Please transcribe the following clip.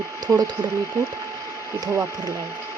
थोडं थोडं मी कूट इथं वापरलं आहे.